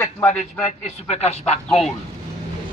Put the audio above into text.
Management e Super Cash Back Gold.